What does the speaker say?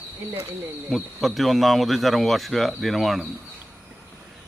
31-ാമത് ചരമവാർഷിക ദിനമാണിന്ന്.